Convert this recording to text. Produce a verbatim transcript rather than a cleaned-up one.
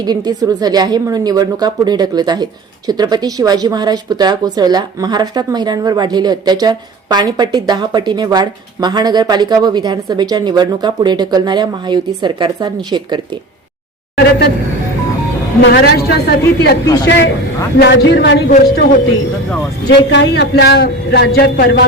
गिनती सुरू झाली आहे म्हणून निवडणुका पुढे ढकलत आहेत. छत्रपती शिवाजी महाराज पुतळा कोसळला. महाराष्ट्रात महिलांवर वाढलेले अत्याचार, पाणीपट्टीत दहा पटीने वाढ, महानगरपालिका व विधानसभेच्या निवडणुका पुढे ढकलणाऱ्या महायुती सरकारचा निषेध करते. खरं तर महाराष्ट्रासाठी ती अतिशय लाजीरवाणी गोष्ट होती, जे काही आपल्या राज्यात परवा.